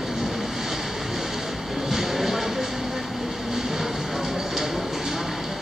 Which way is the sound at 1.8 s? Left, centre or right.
Centre.